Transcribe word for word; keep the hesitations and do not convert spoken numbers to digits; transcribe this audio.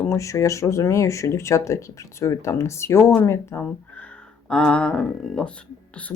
Тому що я ж розумію, що дівчата, які працюють там на сйомі, там, а,